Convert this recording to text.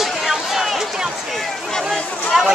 Down, move down too.